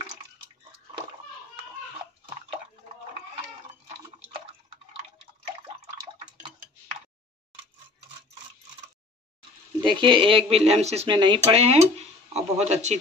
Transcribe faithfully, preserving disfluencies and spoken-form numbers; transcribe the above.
देखिए एक भी लम्स इसमें नहीं पड़े हैं और बहुत अच्छी।